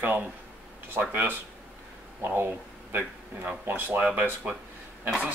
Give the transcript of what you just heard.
Come just like this, one whole big, you know, one slab basically. And since